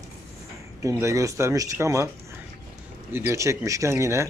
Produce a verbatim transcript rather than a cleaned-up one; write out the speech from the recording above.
Dün de göstermiştik ama video çekmişken yine.